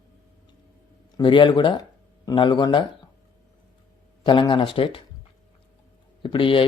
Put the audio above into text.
Miryalaguda, Nalgonda, Telangana state. ఇప్పుడు ఈ